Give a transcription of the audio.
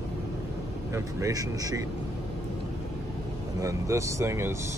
Information sheet. And then this thing is